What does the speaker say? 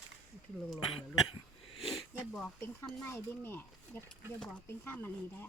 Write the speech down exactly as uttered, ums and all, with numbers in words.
ขึ้นลงลงนะลูก อย่าบอกเป็นคำในดิแม่อย่าอย่าบอกเป็นคำอันนี้ได้